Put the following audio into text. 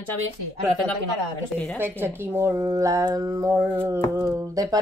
Bé, però depèn del que no. Bueno, Encara, que veig espera, aquí molt, molt de.